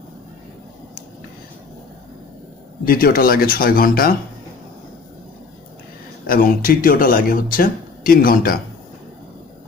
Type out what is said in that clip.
দ্বিতীয়টা লাগে 6 ঘন্টা এবং তৃতীয়টা লাগে হচ্ছে 3 ঘন্টা।